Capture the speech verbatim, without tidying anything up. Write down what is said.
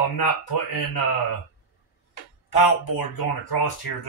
I'm not putting a pallet board going across here.